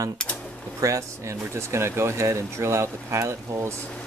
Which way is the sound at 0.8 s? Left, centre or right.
Right.